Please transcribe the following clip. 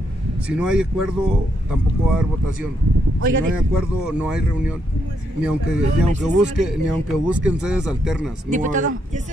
Si no hay acuerdo, tampoco va a haber votación. Si no hay acuerdo, no hay reunión. Ni aunque busquen sedes alternas. No. Diputado.